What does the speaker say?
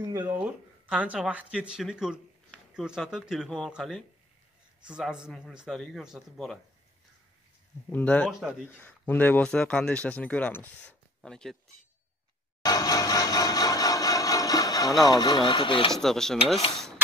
Kunga doir qancha vaqt ketishini ko'rsatib, telefon orqali siz aziz muxlislarga ko'rsatib boradi. Unda boshladik. Unday bo'lsa qanday ishlashini ko'ramiz. Mana ketdik. Mana hozir mana tepaga chiqdi g'ishimiz.